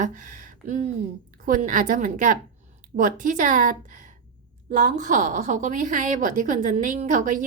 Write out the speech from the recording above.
คุณอาจจะเหมือนกับบทที่จะ ร้องขอเขาก็ไม่ให้บทที่คุณจะนิ่งเขาก็